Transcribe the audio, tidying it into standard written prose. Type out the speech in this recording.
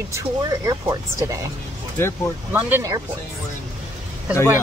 Tour airports today. Airport. London airports. Because we're going